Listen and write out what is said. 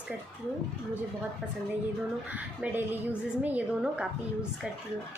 करती हूँ, मुझे बहुत पसंद है ये दोनों। मैं डेली यूजेस में ये दोनों काफ़ी यूज़ करती हूँ।